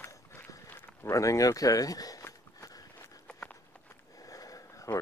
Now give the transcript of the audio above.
Running okay. Or